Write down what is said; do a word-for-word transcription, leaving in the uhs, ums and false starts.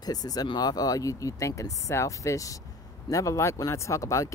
Pisses them off. Oh, you, you thinking selfish. Never like when I talk about